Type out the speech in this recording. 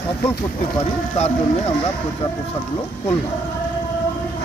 সফল করতে পারি, তার জন্যে আমরা প্রচার প্রসারগুলো করলাম।